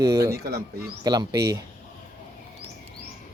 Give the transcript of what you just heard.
อันนี้กะหล่ำปี กะหล่ำปี